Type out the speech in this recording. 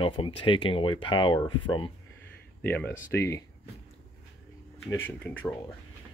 If I'm taking away power from the MSD ignition controller.